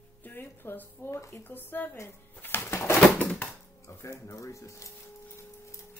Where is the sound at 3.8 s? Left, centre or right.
Left.